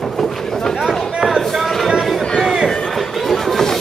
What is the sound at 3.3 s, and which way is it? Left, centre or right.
Music, centre.